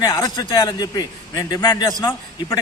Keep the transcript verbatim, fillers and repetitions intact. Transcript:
Arrest చేయాలని చెప్పి మేము డిమాండ్ చేస్తున్నాం. ఇప్పటి.